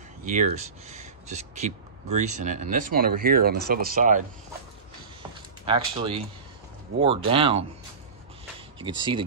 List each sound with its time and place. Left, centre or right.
0.2 s speech: right
5.7 s speech: centre
8.7 s speech: centre